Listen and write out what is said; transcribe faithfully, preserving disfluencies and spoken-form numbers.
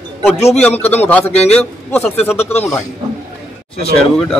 और जो भी हम कदम उठा सकेंगे वो सख्त से सख्त कदम उठाएंगे। एडवोकेट।